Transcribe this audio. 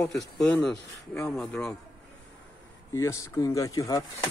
Espanas, é uma droga. E esse com engate rápido.